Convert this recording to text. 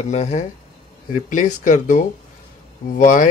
करना है, रिप्लेस कर दो y।